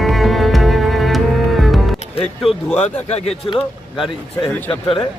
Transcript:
একটু ধোঁয়া দেখা গেছিল গাড়ি হেলিকপ্টারে।